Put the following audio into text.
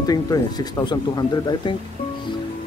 Thing to eh, 6,200 I think.